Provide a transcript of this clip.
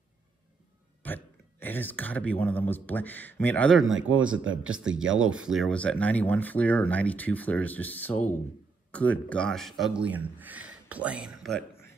But it has got to be one of the most bland. I mean, other than like, what was it? Just the yellow Fleer, was that 91 Fleer or 92 Fleer is just so good gosh, ugly and plain. But